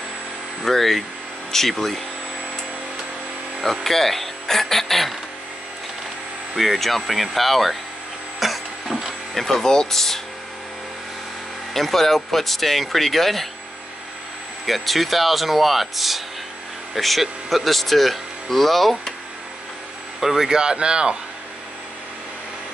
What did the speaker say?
Very cheaply. Okay. We are jumping in power. Input volts. Input output staying pretty good. We got 2,000 watts. I should put this to low. What do we got now?